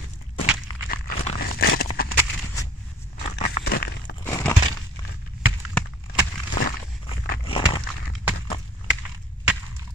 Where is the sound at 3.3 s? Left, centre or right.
Left.